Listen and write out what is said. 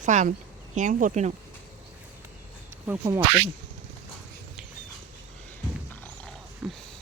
ฟ้ามันแฮงโพดพี่น้อง เบิ่งพ่อหมอดเด้อ